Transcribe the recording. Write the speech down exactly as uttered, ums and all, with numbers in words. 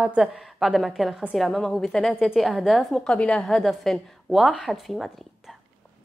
بعدما كان خسر أمامه بثلاثة أهداف مقابل هدف واحد في مدريد.